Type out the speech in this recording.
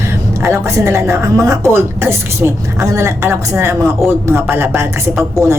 Alam kasi nila na ang mga old, excuse me, alam kasi nila ang mga old, mga palaban. Kasi pag una